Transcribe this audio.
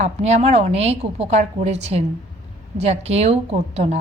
আপনি আমার অনেক উপকার করেছেন, যা কেউ করতো না।